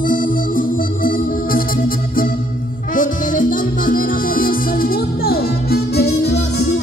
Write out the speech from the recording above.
Porque de tal manera amó Dios al mundo que dio a su